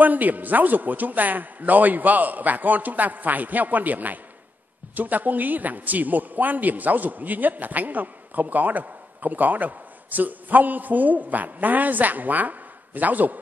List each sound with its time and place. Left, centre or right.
0.0 s a woman's voice: right